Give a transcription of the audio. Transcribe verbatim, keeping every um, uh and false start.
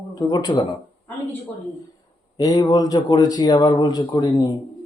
তুমি করছো কেন? আমি কিছু করিনি। এই বলছো করেছি, আবার বলছো করিনি।